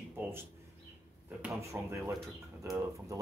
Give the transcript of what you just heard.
Post that comes from the electric, from the